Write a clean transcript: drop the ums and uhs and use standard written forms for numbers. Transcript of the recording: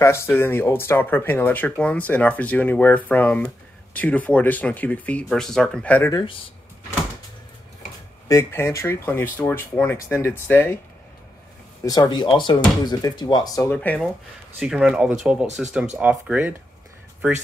Faster than the old style propane electric ones and offers you anywhere from 2 to 4 additional cubic feet versus our competitors. Big pantry, plenty of storage for an extended stay. This RV also includes a 50-watt solar panel, so you can run all the 12-volt systems off-grid. Free.